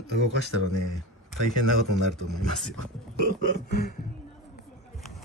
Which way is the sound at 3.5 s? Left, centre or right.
Left.